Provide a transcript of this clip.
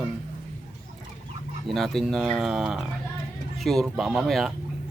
Hindi natin na sure, baka mamaya.